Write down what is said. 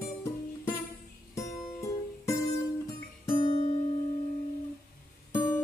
(no speech)